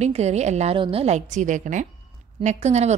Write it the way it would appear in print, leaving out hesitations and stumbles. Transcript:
കയറി എല്ലാവരും ഒന്ന് ലൈക്ക് ചെയ്തേക്കണേ. നെക്ക് ഇങ്ങനെ.